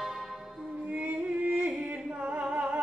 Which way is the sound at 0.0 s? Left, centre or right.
Centre.